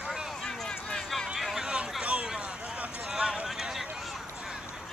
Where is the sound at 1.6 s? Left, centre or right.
Right.